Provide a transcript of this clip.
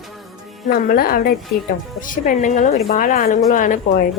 നമ്മൾ അവിടെ എത്തിയിട്ടോ. കുറച്ച് പെണ്ണുങ്ങളും ഒരുപാട് ആണുങ്ങളുമാണ് പോയത്.